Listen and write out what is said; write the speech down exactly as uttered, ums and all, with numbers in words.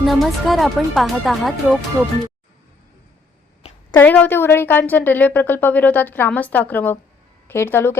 नमस्कार, आपण पाहत आहात रोखठोक न्यूज. तळेगाव ते उरळी कांचन रेल्वे प्रकल्पाविरोधात ग्रामस्थ आक्रमक. खेड तालुक्यात.